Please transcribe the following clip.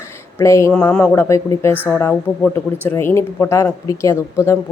எங்கள் மாமா கூட போய் குடிப்பேன் சோடா. உப்பு போட்டு குடிச்சிருவேன். இனிப்பு போட்டால் எனக்கு பிடிக்காது, உப்பு தான்.